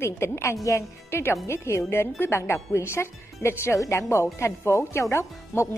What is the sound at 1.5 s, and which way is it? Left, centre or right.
A woman's voice, left.